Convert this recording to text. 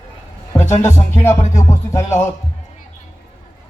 प्रचंड संख्येने आपण इथे उपस्थित झालेलो आहोत.